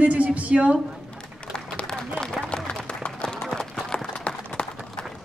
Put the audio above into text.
주십시오.